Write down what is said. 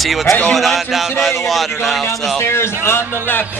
See what's going on down by the water now. So. On the stairs on the left.